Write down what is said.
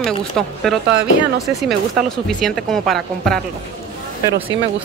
Me gustó, pero todavía no sé si me gusta lo suficiente como para comprarlo. Pero sí me gustó.